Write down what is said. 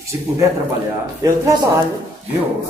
Se puder trabalhar. Eu trabalho. Viu?